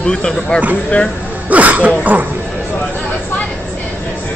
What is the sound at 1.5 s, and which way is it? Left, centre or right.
Speech, right.